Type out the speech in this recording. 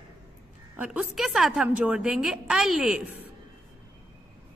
और उसके साथ हम जोड़ देंगे अलिफ।